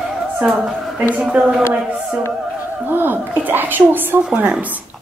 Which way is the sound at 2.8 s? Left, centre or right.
Right.